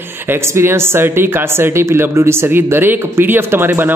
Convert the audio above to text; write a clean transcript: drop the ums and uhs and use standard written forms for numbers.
Experience certi, caste certi, PWD certi, દરેક PDF તમારે બનાવવાની.